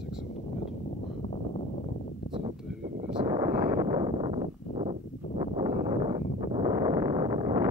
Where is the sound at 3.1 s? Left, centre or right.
Centre.